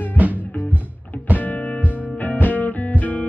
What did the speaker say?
(no speech)